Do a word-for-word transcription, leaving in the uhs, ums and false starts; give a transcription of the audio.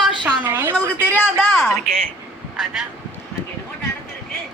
ஷானு, உங்களுக்கு தெரியாதா? இருக்கேன். அதான் அங்க என்னமோ நடந்திருக்கு.